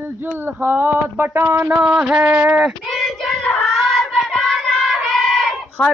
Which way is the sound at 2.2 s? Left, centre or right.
Right.